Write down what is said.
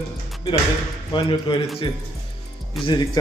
Bir adet banyo tuvaleti izledikten.